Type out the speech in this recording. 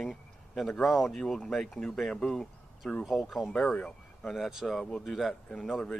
In the ground, you will make new bamboo through whole culm burial, and that's we'll do that in another video.